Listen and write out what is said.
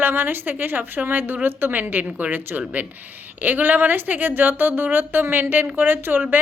মানুষ থেকে সবসময় দূরত্ব মেনটেন করে চলবেন। এগুলা মানুষ থেকে যত দূরত্ব মেনটেন করে চলবেন।